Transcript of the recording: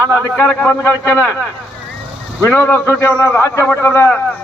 ನಾನು ಅಧಿಕಾರಕ್ಕೆ ಬಂದ ಗಳಿಕೆನ ವಿನೋದ ಸೂಟಿ ಅವರ ರಾಜ್ಯ ಮಟ್ಟದ.